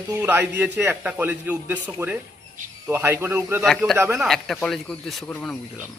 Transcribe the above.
রায় দিয়েছে একটা কলেজকে উদ্দেশ্য করে, তো হাইকোর্টের উপরে তো আর কেউ যাবে না। একটা কলেজকে উদ্দেশ্য করে মানে বুঝলাম না।